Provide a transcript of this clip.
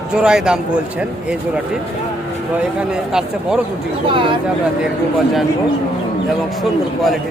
জোড়ায় দাম বলছেন এই জোড়াটি। তো এখানে তার চেয়ে বড় দুটি গরু রয়েছে, আমরা দেখবো বা জানবো এবং সুন্দর কোয়ালিটি।